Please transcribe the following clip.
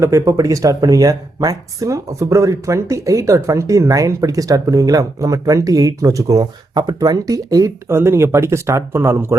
இப்போ எப்போ படிக்க ஸ்டார்ட் பண்ணுவீங்க? மேக்ஸிமம் பிப்ரவரி 28 or 29 படிக்க ஸ்டார்ட் பண்ணுவீங்களா? நம்ம 28னு வச்சுக்குவோம். அப்போ 28 வந்து நீங்கள் படிக்க ஸ்டார்ட் பண்ணாலும் கூட.